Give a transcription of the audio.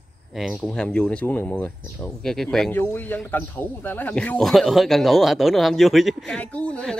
An cũng ham vui nó xuống nè mọi người. Ủa, cái khoen vui dân cần thủ người ta nói ham vui. Ủa, cần thủ hả? Tưởng nó ham vui chứ. Cai cứu nữa.